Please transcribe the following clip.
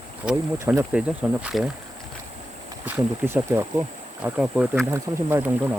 거의 뭐 저녁 때죠, 저녁 때. 부터 녹기 시작해갖고 아까 보였던 한 30마리 정도.